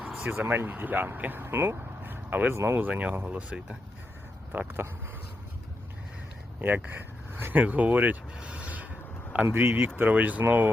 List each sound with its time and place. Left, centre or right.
0.3 s speech: right
0.7 s speech: right
2.6 s speech: right
2.8 s speech: right
4.5 s speech: right
6.6 s speech: right
8.4 s mechanisms: right
9.5 s speech: right
10.2 s speech: right